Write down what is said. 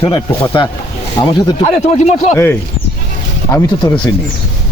শোনো একটু কথা আমার সাথে একটু। আরে তোমার কি মতলব? এই, আমি তো তোরে চিনি।